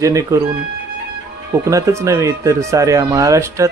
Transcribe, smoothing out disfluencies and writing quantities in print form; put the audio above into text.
जेणेकरून कोकणातच नव्हे तर साऱ्या महाराष्ट्रात.